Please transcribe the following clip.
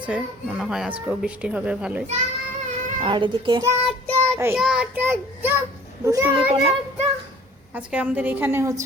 মনে হয় আজকেও বৃষ্টি হবে ভালোই। আর এদিকে এই দুষ্টুলি। আজকে আমাদের এখানে হচ্ছে।